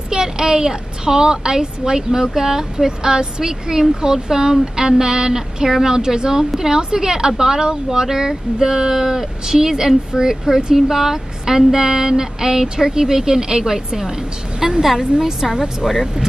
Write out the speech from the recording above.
Get a tall ice white mocha with a sweet cream cold foam and then caramel drizzle. Can I also get a bottle of water, the cheese and fruit protein box, and then a turkey bacon egg white sandwich. And that is my Starbucks order of the